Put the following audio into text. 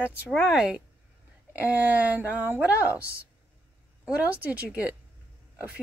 That's right. And what else? What else did you get a few